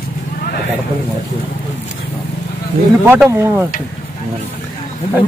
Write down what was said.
இது போட்டால் 3 வருஷம்.